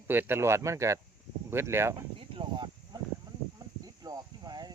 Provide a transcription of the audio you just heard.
เปิดตลอดมันก็เบิดแล้ว มันติดหลอด มันติดหลอกที่ไหม